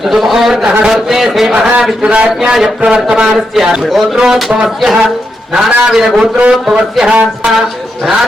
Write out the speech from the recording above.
శ్రీ మహావిష్ణురాజ్ఞాయ ప్రవర్తమానస్య గోత్రోద్భవస్య నానావిధ గోత్రోద్భవస్య.